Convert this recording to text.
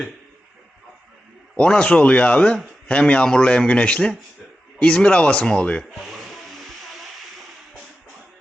O nasıl oluyor abi? Hem yağmurlu hem güneşli. İzmir havası mı oluyor?